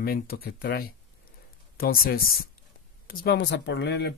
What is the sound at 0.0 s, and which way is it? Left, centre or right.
Speech, left.